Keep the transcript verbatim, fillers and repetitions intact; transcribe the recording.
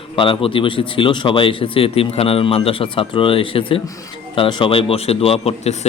পাড়া প্রতিবেশী ছিল সবাই এসেছে, এতিমখানার মাদ্রাসার ছাত্ররা এসেছে, তারা সবাই বসে দোয়া পড়তেছে।